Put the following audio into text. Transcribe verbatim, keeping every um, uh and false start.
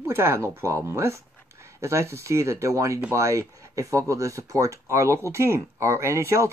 Which I have no problem with. It's nice to see that they're wanting to buy a Funko that supports our local team, our N H L